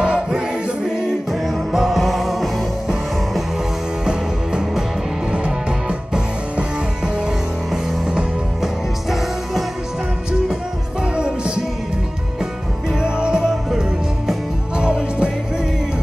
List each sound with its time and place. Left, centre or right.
0.0 s music: centre
1.3 s music: centre
4.0 s music: centre
7.7 s music: centre
11.1 s music: centre
13.0 s music: centre
13.5 s music: centre
14.8 s music: right